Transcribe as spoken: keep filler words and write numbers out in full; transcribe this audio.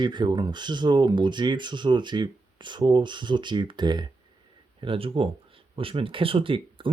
주입해보는 수소 무주입, 수소 주입, 소, 수소 주입 대 해가지고 보시면 cathodic.